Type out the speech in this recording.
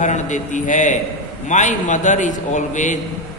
देती है। My mother is always.